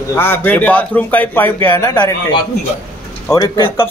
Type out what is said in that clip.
हाँ, ये बाथरूम का ही पाइप गया है ना डायरेक्ट? बाथरूम का। और एक कब?